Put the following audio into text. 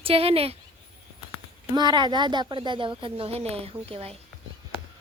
છે હે ને મારા દાદા પરદાદા વખતનો હે ને, શું કહેવાય.